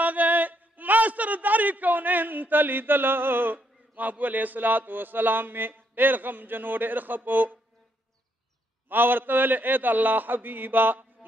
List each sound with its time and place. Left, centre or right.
0.0 s a man's voice: right
8.8 s a man's voice: right